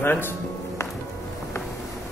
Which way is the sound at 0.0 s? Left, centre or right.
Left.